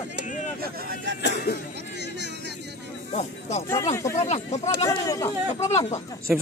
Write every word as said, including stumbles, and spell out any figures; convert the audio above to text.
To, to, problem, to problem, to problem, to problem, to.